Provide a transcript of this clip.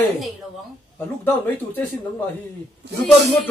Nei lo ang. A look down mai tur che sin nangmah hi. Zubar ngawt.